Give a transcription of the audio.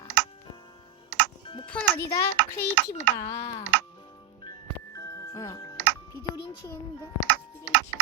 목표는 어디다? 크리에이티브다. 비디오 린칭 했는데? 린칭.